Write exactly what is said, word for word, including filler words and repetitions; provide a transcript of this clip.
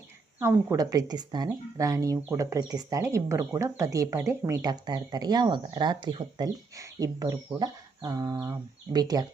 ಅವನು ಕೂಡ ಪ್ರೀತಿಸ್ತಾನೆ, ರಾಣಿಯು ಕೂಡ ಪ್ರೀತಿಸ್ತಾಳೆ. ಇಬ್ಬರು ಕೂಡ ಪದೇ ಪದೇ ಮೀಟ್ ಆಗ್ತಾ ಇರ್ತಾರೆ. ಯಾವಾಗ? ರಾತ್ರಿ ಹೊತ್ತಲ್ಲಿ ಇಬ್ಬರು ಕೂಡ ಭೇಟಿ ಆಗ್ತಾ.